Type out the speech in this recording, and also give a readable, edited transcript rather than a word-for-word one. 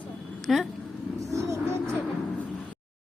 হ্যাঁ।